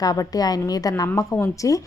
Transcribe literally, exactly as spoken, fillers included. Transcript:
కాబట్టి ఆయన మీద నమ్మకం ఉంచి.